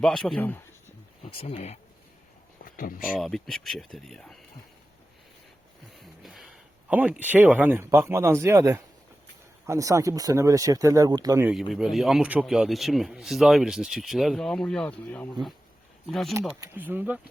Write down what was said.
Bak aç bakayım. Baksana ya. Kurtlanmış. Aa, bitmiş bu şeftali ya. Ama şey var hani bakmadan ziyade hani sanki bu sene böyle şeftaliler kurtlanıyor gibi böyle yağmur çok yağdığı için mi? Siz daha iyi bilirsiniz çiftçiler de. Yağmur yağdı yağmurdan. İlacını da attık biz onu da.